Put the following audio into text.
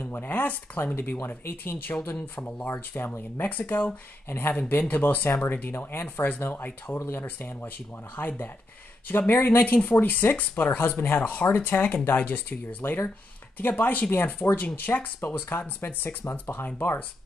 When asked, claiming to be one of 18 children from a large family in Mexico, and having been to both San Bernardino and Fresno, I totally understand why she'd want to hide that. She got married in 1946, but her husband had a heart attack and died just 2 years later. To get by, she began forging checks, but was caught and spent 6 months behind bars.